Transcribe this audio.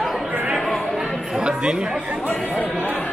عديني.